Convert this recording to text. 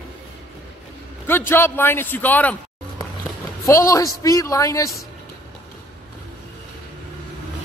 Good job, Linus. You got him. Follow his feet, Linus.